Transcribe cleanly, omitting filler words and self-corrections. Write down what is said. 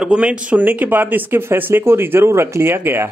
Argument सुनने के बाद इसके फैसले को रिजर्व रख लिया गया।